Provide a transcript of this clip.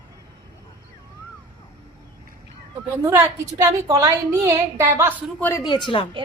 তো বন্ধুরা, কিছুটা আমি কলাই নিয়ে ডাইবা শুরু করে দিয়েছিলাম।